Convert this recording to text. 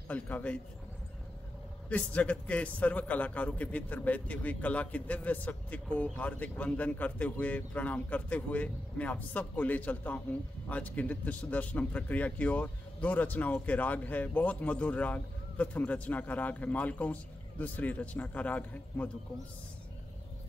अलका वैद्य। इस जगत के सर्व कलाकारों के भीतर बहती हुई कला की दिव्य शक्ति को हार्दिक वंदन करते हुए, प्रणाम करते हुए मैं आप सबको ले चलता हूँ आज की नृत्य सुदर्शनम प्रक्रिया की ओर। दो रचनाओं के राग है, बहुत मधुर राग। प्रथम रचना का राग है मालकौंस, दूसरी रचना का राग है मधुकौंस।